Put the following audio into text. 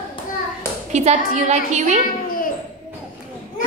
Pizza, do you like kiwi?